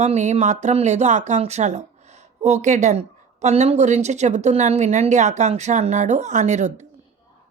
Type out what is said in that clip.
ఏ మాత్రం లేదు ఆకాంక్షలో. Okay done. పందెం గురించి చెబుతున్నాను వినండి ఆకాంక్ష అన్నాడు అనిరుద్.